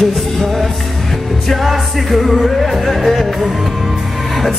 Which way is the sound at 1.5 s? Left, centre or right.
Centre.